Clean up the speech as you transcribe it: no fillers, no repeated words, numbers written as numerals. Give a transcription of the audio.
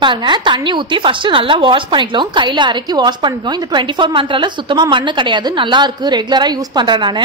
பாருங்க, தண்ணி ஊற்றி ஃபர்ஸ்ட் நல்லா வாஷ் பண்ணிக்கலாம். கையில அரைக்கி வாஷ் பண்ணிக்கணும். இந்த 24 மந்த்ரால சுத்தமா மண்ணு கிடையாது, நல்லா இருக்கு. ரெகுலரா யூஸ் பண்றேன் நான்.